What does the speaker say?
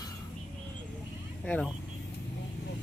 Ayan o.